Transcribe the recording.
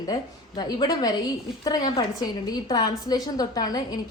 ഇവിടെ വരെ ഈ ഇത്ര ഞാൻ പഠിച്ചു കഴിഞ്ഞിട്ടുണ്ട്. ഈ ട്രാൻസ്ലേഷൻ തൊട്ടാണ് എനിക്ക്.